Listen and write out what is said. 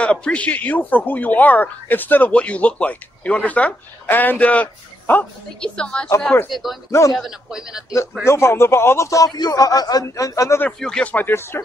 Appreciate you for who you are instead of what you look like. You understand? And huh? Thank you so much. We have Of course. to get going because No, we have an appointment at the aquarium. No problem. No problem. I'd love to offer you another few gifts, my dear sister.